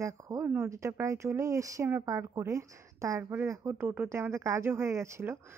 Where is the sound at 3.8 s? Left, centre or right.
Right.